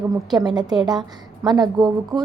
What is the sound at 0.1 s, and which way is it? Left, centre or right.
A woman's voice, centre.